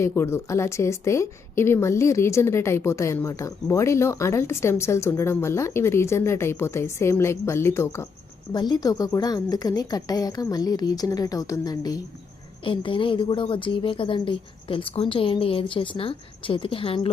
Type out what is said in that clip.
చేయకూడదు. అలా చేస్తే ఇవి మళ్ళీ రీజనరేట్ అయిపోతాయి అన్నమాట. బాడీలో adult stem cells ఉండడం వల్ల ఇవి రీజనరేట్ అయిపోతాయి. సేమ్ లైక్ బల్లి తోక. బల్లి తోక కూడా అందుకనే కట్ అయ్యాక మళ్ళీ రీజనరేట్ అవుతుందండి. ఎంతైనా ఇది కూడా ఒక జీవే కదండి. తెలుసుకొని చేయండి ఏది చేసినా. చేతికి హ్యాండ్.